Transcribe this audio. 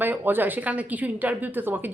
অজয়, সেখানে কিছু ইন্টারভিউতে তোমাকে।